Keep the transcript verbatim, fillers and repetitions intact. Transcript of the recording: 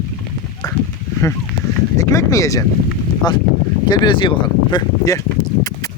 Ekmek mi yiyeceksin? Al. Gel biraz ye bakalım. Heh, gel.